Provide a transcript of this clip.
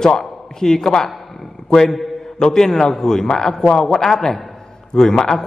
Chọn khi các bạn quên. Đầu tiên là gửi mã qua WhatsApp này, gửi mã.